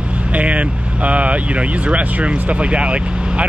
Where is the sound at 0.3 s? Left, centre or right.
Right.